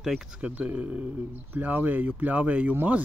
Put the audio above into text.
Teikts, kad pļāvēju maz.